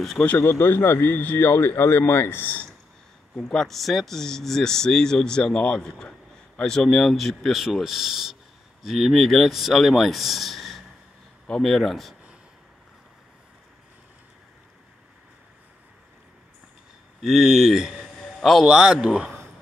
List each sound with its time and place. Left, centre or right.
0.4 s speech: left
3.3 s speech: centre
11.4 s speech: centre
17.2 s speech: centre
18.2 s a sound: centre
18.7 s a man's voice: centre